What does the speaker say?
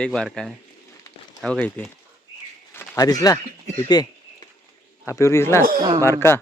एक बारका आहे. हा बघा इथे, हा दिसला इथे, हा पेरू दिसला बारका.